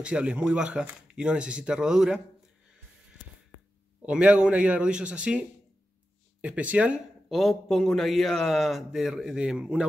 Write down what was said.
Inoxidable es muy baja y no necesita rodadura. O me hago una guía de rodillos así, especial, o pongo una guía de una.